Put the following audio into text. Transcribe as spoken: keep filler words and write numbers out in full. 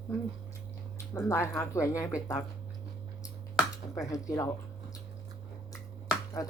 อืม มันหลายหาถ้วยใหญ่ไปตัก ไปให้กินเรา